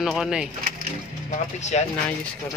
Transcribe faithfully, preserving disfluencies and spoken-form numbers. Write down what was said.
Ano ko na eh. Nakapix yan? Inayos ko na.